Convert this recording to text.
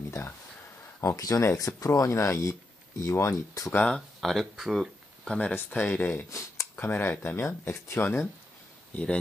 기존의 X-Pro1이나 E1, E2가 RF 카메라 스타일의 카메라였다면 X-T1은 이